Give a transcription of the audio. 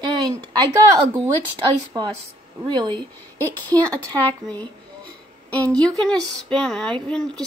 And I got a glitched Iceboss, really. It can't attack me. And you can just spam it. I can just